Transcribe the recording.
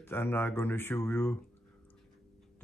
And I'm going to show you.